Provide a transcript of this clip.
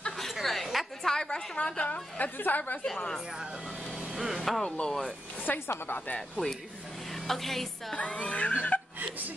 Right. At the Thai restaurant, though? At the Thai restaurant. Yeah. Oh, Lord. Say something about that, please. Okay, so.